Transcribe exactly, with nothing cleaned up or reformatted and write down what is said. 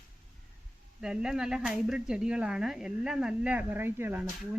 ഇതെല്ലാം നല്ല ഹൈബ്രിഡ് ചെടികളാണ്. എല്ലാം നല്ല വെറൈറ്റികളാണ്. പൂ.